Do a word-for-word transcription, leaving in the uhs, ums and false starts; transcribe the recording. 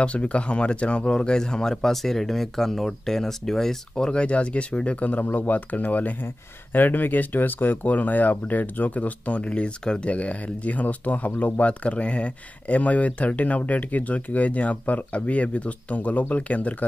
आप सभी का हमारे चैनल पर। और गाइज हमारे पास है रेडमी का note ten S device. और गाइज आज के इस वीडियो के अंदर हम लोग बात करने वाले हैं रेडमी के इस डिवाइस को एक और नया अपडेट जो कि दोस्तों रिलीज़ कर दिया गया है। जी हाँ दोस्तों, हम लोग बात कर रहे हैं M I U thirteen update की, जो कि गाइज यहाँ पर अभी अभी दोस्तों ग्लोबल के अंदर का।